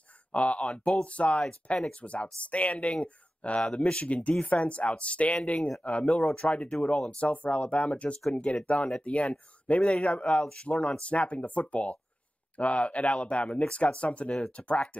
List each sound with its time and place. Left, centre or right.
0.3 s speech: left
6.0 s speech: centre